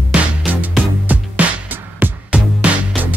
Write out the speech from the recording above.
(no speech)